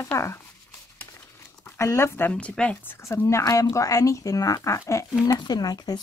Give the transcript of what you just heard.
I love them to bits because I haven't got anything like nothing like this.